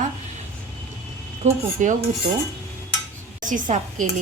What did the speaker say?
खूप उपयोग होतो. अशी साफ केली.